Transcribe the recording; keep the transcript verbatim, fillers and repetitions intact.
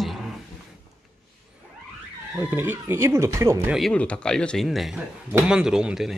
아니, 근데 이, 이 이불도 필요 없네요. 이불도 다 깔려져 있네. 네. 몸만 들어오면 되네.